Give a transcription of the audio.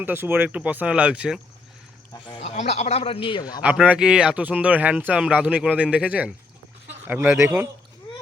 তো শুভর একটু পস্তানা লাগছে। আমরা আবার নিয়ে যাবো। আপনারা কি এত সুন্দর হ্যান্ডসাম রাঁধুনি কোনোদিন দেখেছেন? আপনারা দেখুন।